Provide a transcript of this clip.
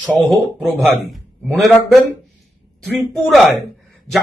সহ প্রভারী। মনে রাখবেন, ত্রিপুরায়।